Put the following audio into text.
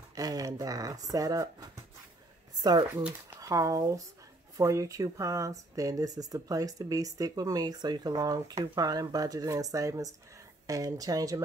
and set up certain hauls for your coupons, then this is the place to be. Stick with me so you can learn coupon and budgeting and savings and changing.